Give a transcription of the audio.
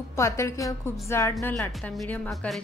खूप पातळ किंवा खूप जाड न लाटता मीडियम आकाराची.